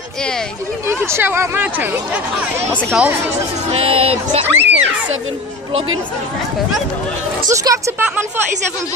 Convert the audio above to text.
Yeah. You could shout out my channel. What's it called? Batman 47 Blogging. Subscribe to Batman 47.